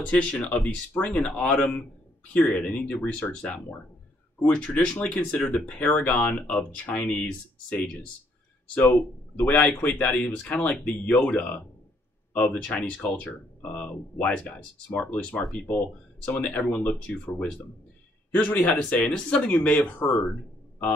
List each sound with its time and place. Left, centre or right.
0.0 s speech: centre
9.4 s speech: left
12.6 s speech: centre
18.3 s speech: left